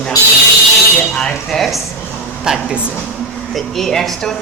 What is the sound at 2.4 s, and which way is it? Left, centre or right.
Speech, centre.